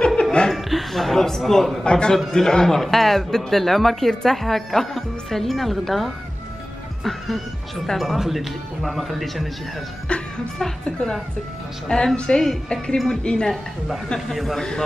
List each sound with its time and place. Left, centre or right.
0.2 s chuckle: left
0.6 s a sound: centre
1.5 s a woman's voice: centre
1.9 s a woman's voice: left
2.8 s speech: centre
3.5 s speech: centre
4.1 s a woman's voice: left
4.4 s a woman's voice: centre
8.2 s a woman's voice: centre
10.0 s chuckle: left
10.6 s a woman's voice: centre
13.2 s a woman's voice: left
14.3 s a woman's voice: centre
14.6 s a woman's voice: centre